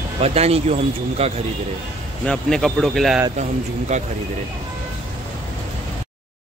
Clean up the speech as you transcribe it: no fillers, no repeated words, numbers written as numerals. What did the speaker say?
पता नहीं क्यों हम झुमका खरीद रहे। मैं अपने कपड़ों के लिए आया था, हम झुमका खरीद रहे।